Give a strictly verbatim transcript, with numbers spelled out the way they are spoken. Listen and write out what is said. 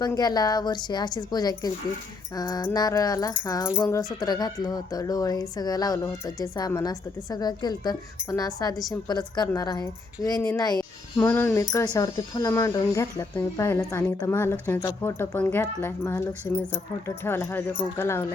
पण गेल्या वर्षी अशीच पूजा केली होती. नारळाला गोंगळसूत्र घातलं होतं, डोळे सगळं लावलं होतं, जे सामान असतं ते सगळं केलं होतं. पण आज साधी सिंपलच करणार आहे, वेणी नाही म्हणून मी कळशावरती फुलं मांडून घेतल्या, तुम्ही पाहिलंच. आणि इथं महालक्ष्मीचा फोटो पण घेतलाय, महालक्ष्मीचा फोटो ठेवला, हळदी कुंकू लावलाय.